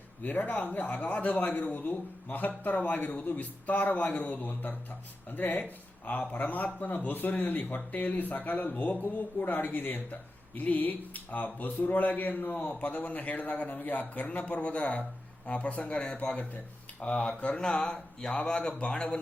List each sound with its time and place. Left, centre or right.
0.2 s a man's voice: left; by 18.8 s centre